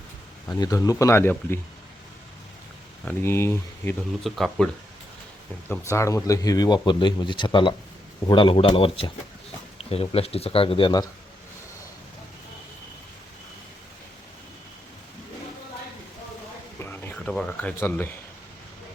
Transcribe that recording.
आणि धन्नू पण आली आपली. आणि हे धन्नूचं कापड एकदम जाडमधलं हेवी वापरलं आहे, म्हणजे छताला हुडाला हुडाला वरच्या त्याच्यावर प्लॅस्टिकचा कागद येणार. आणि इकडं बघा काय चाललंय.